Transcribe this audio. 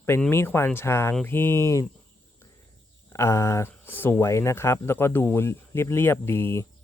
เป็นมีดควานช้างที่ สวยนะครับ แล้วก็ดูเรียบๆดี